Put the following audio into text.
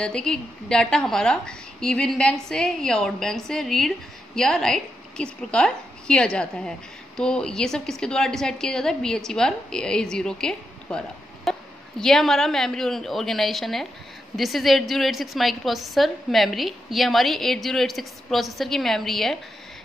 जाता है कि डाटा हमारा इवन बैंक से या ऑड बैंक से रीड या राइट किस प्रकार किया जाता है। तो ये सब किसके द्वारा डिसाइड किया जाता है? BHE bar A0 के द्वारा। ये हमारा मेमोरी ऑर्गेनाइजेशन है। This is 8086 microprocessor memory. ये हमारी 8086 प्रोसेसर की मेमोरी है।